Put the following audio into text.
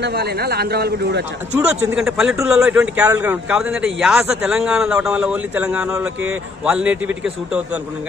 వాళ్ళేనా ఆంధ్ర వాళ్ళు కూడా చూడొచ్చా? చూడొచ్చు, ఎందుకంటే పల్లెటూళ్ళలో ఇటువంటి క్యారల్ కాకపోతే ఏంటంటే యాస తెలంగాణ అవడం వల్ల ఓన్లీ తెలంగాణ వాళ్ళకి వాళ్ళ నేటివిటీకే సూట్ అవుతుంది అనుకున్నాను.